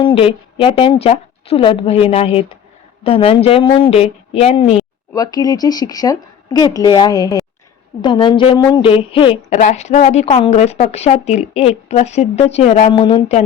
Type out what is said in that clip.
मुंडे या त्यांच्या चुलत बहीण आहेत. धनंजय मुंडे यांनी वकिलीचे शिक्षण घेतले आहे. धनंजय मुंडे हे राष्ट्रवादी काँग्रेस पक्षातील एक प्रसिद्ध चेहरा म्हणून.